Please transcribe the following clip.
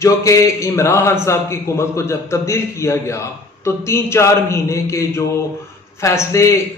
जो कि इमरान खान साहब की हुकूमत को जब तब्दील किया गया तो 3-4 महीने के जो फैसले।